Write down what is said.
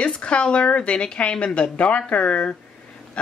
This color, then it came in the darker